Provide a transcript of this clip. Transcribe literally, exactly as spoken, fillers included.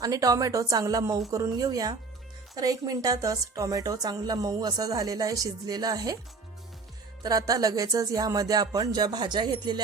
आणि टोमॅटो चांगला मऊ करून घेऊया. तर एक मिनिटातच टोमॅटो चांगला मऊ असा झालेला आहे, शिजलेला आहे. तर आता लगेचच यामध्ये आपण ज्या भाज्या घेतलेल्या.